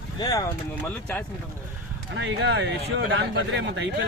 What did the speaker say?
ಅಣ್ಣ, ಈಗ ಯಶು ಡಾನ್ ಬದ್ರಿ ಮತ್ತು IPL.